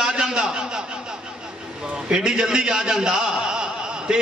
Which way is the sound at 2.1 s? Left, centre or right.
Centre.